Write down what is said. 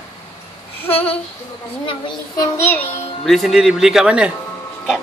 Gina beli sendiri. Beli sendiri, beli kat mana? Kat.